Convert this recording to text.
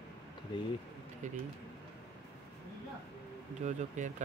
3 3। जो जो पेयर।